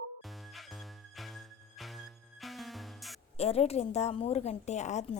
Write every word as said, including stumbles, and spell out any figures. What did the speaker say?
ಎರಡರಿಂದ ಮೂರು ಗಂಟೆ ಆದ.